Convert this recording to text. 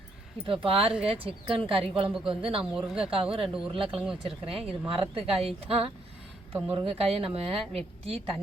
இப்போ பாருங்கள், சிக்கன் கறி குழம்புக்கு வந்து நான் முருங்கைக்காவும் 2 உருளைக்கிழங்கும் வச்சுருக்கிறேன். இது மரத்துக்காய் தான். இப்போ முருங்கைக்காயை நம்ம வெட்டி தண்ணி.